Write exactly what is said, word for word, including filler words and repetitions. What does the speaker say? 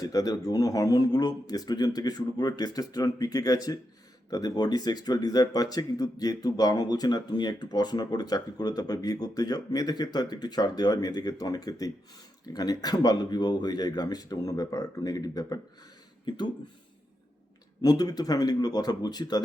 তাদের যৌন হরমোনগুলো এস্ট্রোজেন থেকে শুরু করে টেস্টোস্টেরন পিকে গেছে, তাদের body sexual desire পাচ্ছে, কিন্তু যেহেতু বাবা মা বলছে না তুমি একটু পড়াশোনা করে চাকরি করে তারপর বিয়ে করতে যাও, মেয়েদের ক্ষেত্রে হয়তো একটু ছাড় দেওয়া হয়, মেয়েদের ক্ষেত্রে অনেক ক্ষেত্রেই এখানে বাল্যবিবাহ হয়ে যায় গ্রামে, সেটা অন্য ব্যাপার, একটু নেগেটিভ ব্যাপার। কিন্তু মধ্যবিত্ত ফ্যামিলিগুলোর কথা বলছি, তাদের।